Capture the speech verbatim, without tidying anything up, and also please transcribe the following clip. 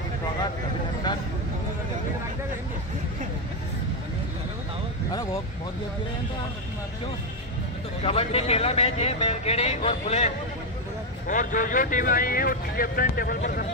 स्वागत, अभिनंदन। अरे बहुत बहुत कबड्डी पहला मैच है मेरखेड़ी और पुलिस, और जो जो टीम आई है उनकी कैप्टन टेबल पर।